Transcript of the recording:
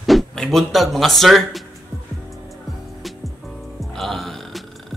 May buntag mga sir.